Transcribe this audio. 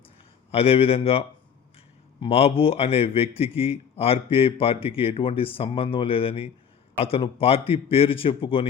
అదేవిధంగా మాబు అనే వ్యక్తికి ఆర్పిఐ పార్టీకి ఎటువంటి సంబంధం లేదని, అతను పార్టీ పేరు చెప్పుకొని.